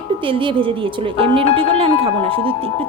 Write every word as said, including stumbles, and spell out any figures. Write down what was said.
একটু তেল দিয়ে ভেজে দিয়েছিলো। এমনি রুটি করলে আমি খাবো না, শুধু একটু।